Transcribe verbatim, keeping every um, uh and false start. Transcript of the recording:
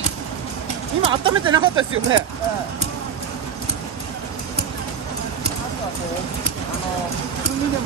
今温めてなかったですよね。あとはこう、あの、組でも。